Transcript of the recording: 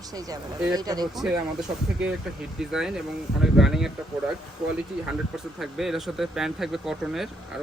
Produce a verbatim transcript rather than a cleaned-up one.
এই অ্যাভেলেবেল। এইটা এই একটা দেখুন। হচ্ছে আমাদের সব থেকে একটা হিট ডিজাইন এবং অনেক রানিং একটা product, quality hundred percent থাকবে। এটার সাথে প্যান্ট থাকবে কটনের আর।